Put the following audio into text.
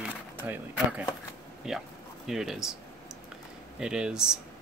Tightly. Okay, yeah, here it is. It is.